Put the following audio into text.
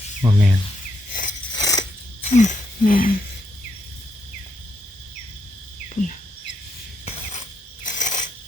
บ่แม่น แม่น